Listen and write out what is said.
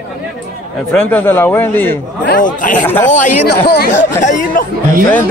Enfrente de la Wendy. No, ahí no, ahí no, ahí no. Enfrente.